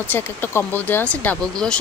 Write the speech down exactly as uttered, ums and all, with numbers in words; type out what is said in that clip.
হচ্ছে এক একটা কম্বো দেওয়া আছে, ডাবল গ্লোস।